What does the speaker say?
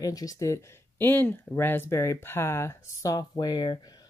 Interested in Raspberry Pi software.